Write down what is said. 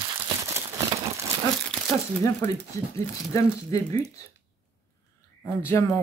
Hop, ça c'est bien pour les petites dames qui débutent. En diamant.